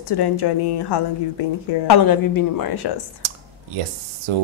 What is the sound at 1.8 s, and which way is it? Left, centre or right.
Speech, left.